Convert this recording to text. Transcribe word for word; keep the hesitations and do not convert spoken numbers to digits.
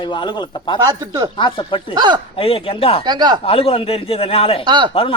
அலுவலத்தை பார்த்து பார்த்துட்டு ஆசைப்பட்டு ஆ. ஐயா கங்கா கங்கா. அலுவலம் தெரிஞ்சதுனால ஆ. வருண.